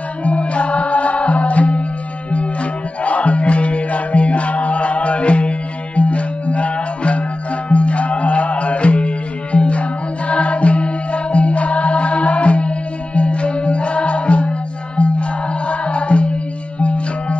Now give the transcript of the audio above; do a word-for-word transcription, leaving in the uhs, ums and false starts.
Yamuna.